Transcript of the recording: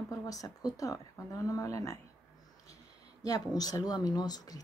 Por WhatsApp, justo ahora, cuando no me habla nadie. Ya, pues un saludo a mi nuevo suscriptor.